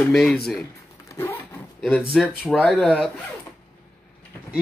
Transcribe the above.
Amazing. And it zips right up.